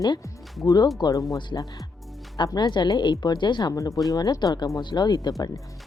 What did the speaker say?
গুঁড়ো গরম মশলা। আপনারা চাইলে এই পর্যায়ে সামান্য পরিমাণে তড়কা মশলাও দিতে পারেন।